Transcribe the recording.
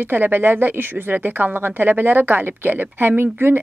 Tələbələrlə iş üzrə dekanlığın tələbələri qalib gəlib. Həmin gün.